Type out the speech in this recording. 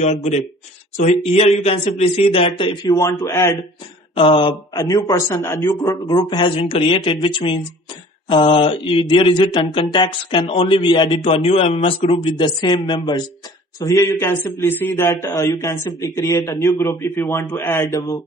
Your group. So here you can simply see that if you want to add a new person, a new group has been created, which means there is written contacts can only be added to a new MMS group with the same members. So here you can simply see that you can simply create a new group if you want to add.